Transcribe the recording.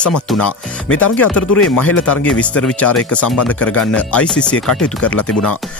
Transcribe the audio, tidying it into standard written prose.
සමත් වුණා. මේ තරගය අතරතුරේ මහේල තරගයේ විස්තර විචාරය එක්ක සම්බන්ධ කරගන්න ICC කටයුතු කරලා තිබුණා.